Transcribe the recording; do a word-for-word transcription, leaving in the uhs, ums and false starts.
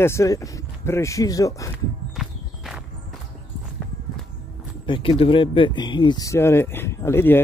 Essere preciso, perché dovrebbe iniziare alle dieci.